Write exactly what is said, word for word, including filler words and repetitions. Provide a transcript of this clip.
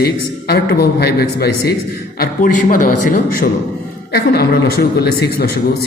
Six, আরেকটা বাহু five x by six, আর পরিসীমা দেওয়া ছিল ষোলো। এখন আমরা লসাগু করলে সিক্স লসাগু।